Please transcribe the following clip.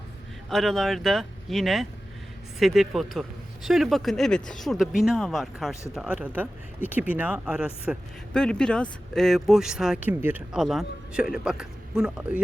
Aralarda yine sedef otu. Şöyle bakın, evet, şurada bina var karşıda, arada iki bina arası. Böyle biraz boş, sakin bir alan. Şöyle bakın bunu.